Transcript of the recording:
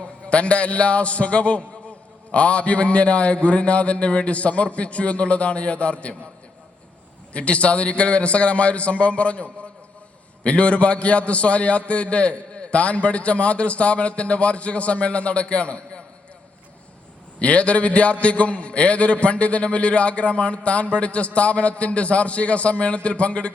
തന്റെ എല്ലാ സുഖവും ആ അഭിമന്യനായ ഗുരുനാഥന് വേണ്ടി സമർപ്പിച്ചു എന്നുള്ളതാണ് യാഥാർത്ഥ്യം. ഉസ്താദ് ഒരിക്കൽ രസകരമായൊരു സംഭവം പറഞ്ഞു. വലിയൊരു ബാഖിയാത്ത് സ്വാലിഹാത്തിന്റെ താൻ പഠിച്ച മാതൃസ്ഥാപനത്തിന്റെ വാർഷിക സമ്മേളനം നടക്കുകയാണ്. ഏതൊരു വിദ്യാർത്ഥിക്കും ഏതൊരു പണ്ഡിതനും വലിയൊരു ആഗ്രഹമാണ് താൻ പഠിച്ച സ്ഥാപനത്തിന്റെ വാർഷിക സമ്മേളനത്തിൽ പങ്കെടുക്കുക.